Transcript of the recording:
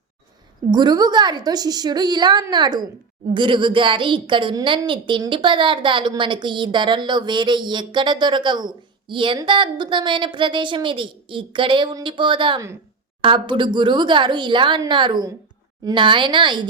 గురువుగారితో శిష్యుడు ఇలా అన్నాడు. గురువుగారు, ఇక్కడున్నన్ని తిండి పదార్థాలు మనకు ఈ ధరల్లో వేరే ఎక్కడ దొరకవు. ఎంత అద్భుతమైన ప్రదేశం ఇది, ఇక్కడే ఉండిపోదాం. అప్పుడు గురువుగారు ఇలా అన్నారు. నాయనా, ఇది.